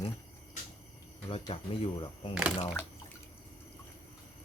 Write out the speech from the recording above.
เราจับไม่อยู่หรอกต้องหมุนเอา